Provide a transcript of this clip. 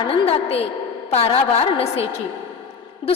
आनंदाते पारावार नसेची.